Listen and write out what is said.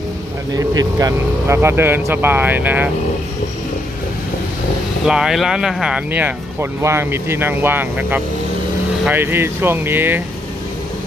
อันนี้ผิดกันแล้วก็เดินสบายนะฮะ หลายร้านอาหารเนี่ยคนว่างมีที่นั่งว่างนะครับ ใครที่ช่วงนี้